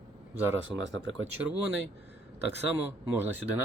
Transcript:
Зараз у нас, наприклад, червоний. Так само можна сюди.